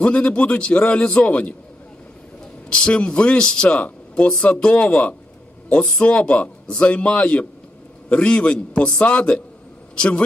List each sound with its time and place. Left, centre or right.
0.0 s speech: left
2.7 s a man's voice: left